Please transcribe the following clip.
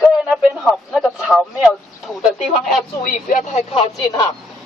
各位那边哈，那个草没有土的地方要注意，不要太靠近哈。